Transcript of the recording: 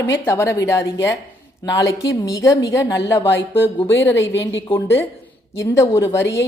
தவற விடாதீங்க. நாளைக்கு மிக மிக நல்ல வாய்ப்பு. குபேரரை வேண்டிக் கொண்டு இந்த ஒரு வரியை